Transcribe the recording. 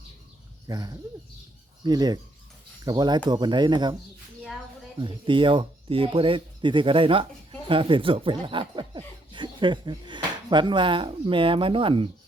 ก็มีเลขก็บ่หลายตัวปานใดนะครับ เดียวผู้ใด ตีเอาตีผู้ใดตีที่ก็ได้เนาะ เป็นโศกเป็นลาภ ฝันว่าแม่มานอน